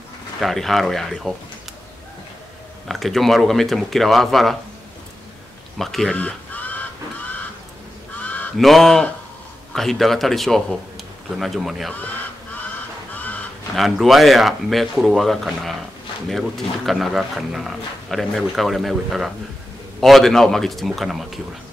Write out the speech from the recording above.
Tarĩ haro yarĩ ho. Nake Jomo arũgamĩte mũkĩra wa bara makĩaria, no kahinda gatarĩ coho tuona Jomo nĩ agwa, na andũ aya mekũrũaga kana megũtindĩkanaga kana arĩa megwĩkaga ũrĩa megwĩkaga othe nao magĩtitimũka na makĩũra.